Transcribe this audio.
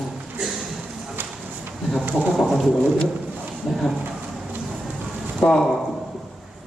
นะครับเพราะค่าปรับมันถูกกว่ารถเยอะนะครับ ก็